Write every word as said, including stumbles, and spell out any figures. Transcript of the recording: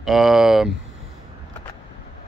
Um.